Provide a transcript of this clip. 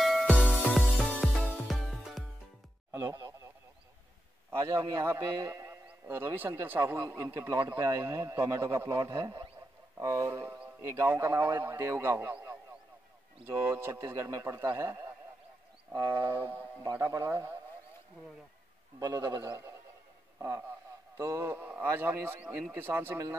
Hello, आज हम यहाँ पे रविशंकर साहू इनके प्लॉट पे आए हैं। टोमेटो का प्लॉट है और ये गांव का नाम है देवगांव, जो छत्तीसगढ़ में पड़ता है। भाटापारा बलौदा बाजार। हाँ, तो आज हम इन किसान से मिलना।